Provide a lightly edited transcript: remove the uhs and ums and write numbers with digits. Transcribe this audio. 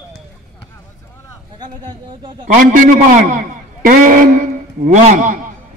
Continue point 10-1.